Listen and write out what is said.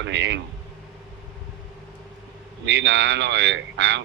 นี่เอง ดีนะ ร้อยหาง